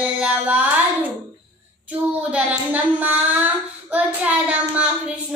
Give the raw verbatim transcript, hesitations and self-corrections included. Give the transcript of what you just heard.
గల్లవారు. చూదరండమ్మా వచ్చాడమ్మా కృష్ణుడు.